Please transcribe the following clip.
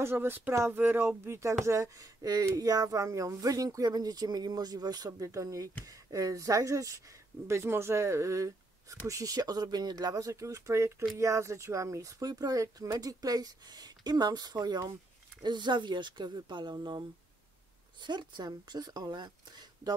Sprawy robi, także ja Wam ją wylinkuję, będziecie mieli możliwość sobie do niej zajrzeć. Być może skusi się o zrobienie dla Was jakiegoś projektu. Ja zleciłam jej swój projekt Magic Place i mam swoją zawieszkę wypaloną sercem przez Olę.